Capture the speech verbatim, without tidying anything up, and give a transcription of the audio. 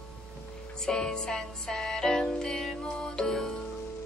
세상 사람들 모두.